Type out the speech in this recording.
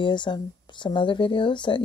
Some other videos that